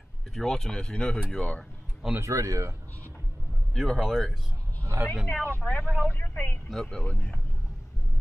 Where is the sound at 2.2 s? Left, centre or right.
Right.